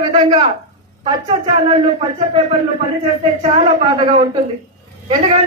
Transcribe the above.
విధంగా పచ్చ ఛానళ్లు, పచ్చ పేపర్లు పనిచేస్తే చాలా బాధగా ఉంటుంది. ఎందుకంటే